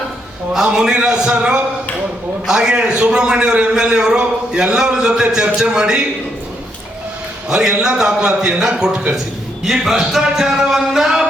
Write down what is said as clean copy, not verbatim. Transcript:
ಆ ಮುನಿರಾಜ್ ಸರ್ ಹಾಗೆ ಸುಬ್ರಹ್ಮಣ್ಯ ಅವರು MLA ಅವರು ಎಲ್ಲರ ಜೊತೆ ಚರ್ಚೆ ಮಾಡಿ ಅವರಿಗೆಲ್ಲ ದಾಖಲಾತಿಯನ್ನ ಕೊಟ್ಟು ಕಳಿಸಿದ್ವಿ. ಈ ಭ್ರಷ್ಟಾಚಾರವನ್ನ.